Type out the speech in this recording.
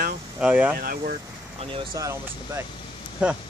Oh, yeah? And I work on the other side, almost in the bay. Huh.